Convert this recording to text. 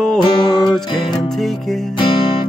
Lords can take it.